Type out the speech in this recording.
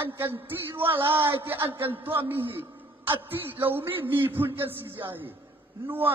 An kan ṭih rua lai ti an kan tuahmi hi a ṭih lomi miphun kan si zia hi. Nuam.